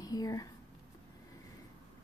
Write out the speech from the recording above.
Here.